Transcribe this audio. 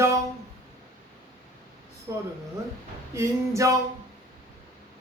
수어로는 인정.